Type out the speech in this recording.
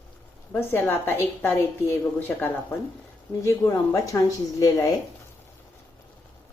बस याला आता एक तार येते, बघू शकाल आपण, म्हणजे गुळआंबा छान शिजलेला आहे.